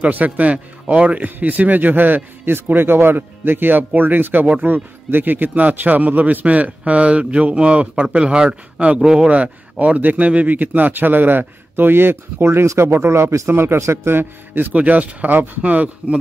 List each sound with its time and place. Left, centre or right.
0.1 s a man's voice: right
14.7 s speech: right